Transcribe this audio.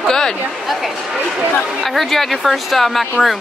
Good. Okay. I heard you had your first macaroon.